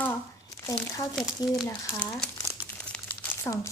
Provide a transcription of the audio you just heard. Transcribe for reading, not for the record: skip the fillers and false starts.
เป็นข้าวเกรียบยืดนะคะ2